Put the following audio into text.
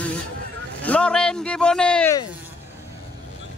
Loren Giboni.